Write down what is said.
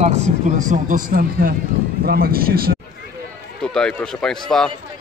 Akcji, które są dostępne w ramach dzisiejszej. Tutaj, proszę Państwa,